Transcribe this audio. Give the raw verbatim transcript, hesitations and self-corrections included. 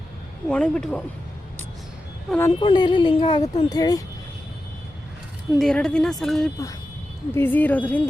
ಒಣಗಿಬಿಟ್ವು. ನಾನು ಅಂದ್ಕೊಂಡೇ ಇರಲಿಲ್ಲ ಹಿಂಗೆ ಆಗುತ್ತೆ ಅಂಥೇಳಿ. ಒಂದು ಎರಡು ದಿನ ಸ್ವಲ್ಪ ಬ್ಯುಸಿ ಇರೋದ್ರಿಂದ.